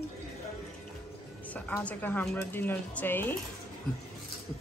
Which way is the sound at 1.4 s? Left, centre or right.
Centre.